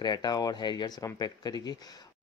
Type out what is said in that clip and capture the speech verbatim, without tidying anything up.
Creta और Harrier से compare करेगी।